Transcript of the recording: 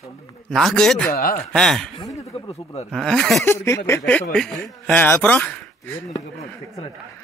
நாக்கு. முடிஞ்சதுக்கு அப்புறம் சூப்பரா இருக்கு. அப்புறம் ஏறினதுக்கு அப்புறம் எக்ஸலண்ட்.